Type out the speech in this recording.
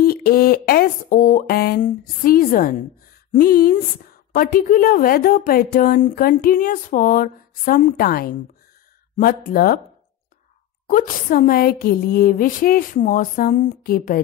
SEASON, season means particular weather pattern continuous for some time. मतलब कुछ समय के लिए विशेष मौसम के।